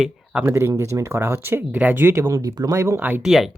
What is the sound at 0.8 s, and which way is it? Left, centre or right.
Speech, right.